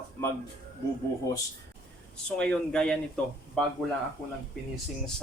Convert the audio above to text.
Magbubuhos. So ngayon, gaya nito, bago lang ako nagpinising sa